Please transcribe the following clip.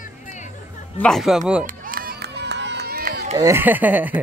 Bye, guapo.